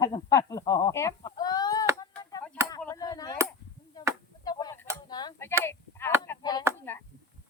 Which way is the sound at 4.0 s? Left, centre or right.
Centre.